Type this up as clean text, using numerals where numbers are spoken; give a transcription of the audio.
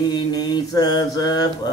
नी सा सा।